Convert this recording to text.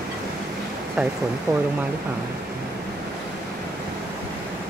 สายฝนโปรยลงมาหรือเปล่า